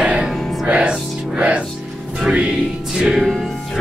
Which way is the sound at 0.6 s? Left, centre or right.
Centre.